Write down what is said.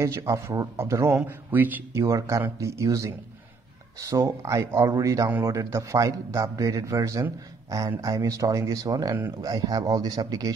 Of the ROM which you are currently using. So I already downloaded the file, the updated version, and I'm installing this one, and I have all this application.